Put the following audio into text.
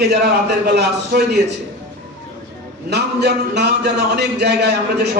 যারা রাতের বেলা আশ্রয় দিয়েছে, নাম না জানা অনেক জায়গায় আমরা যে।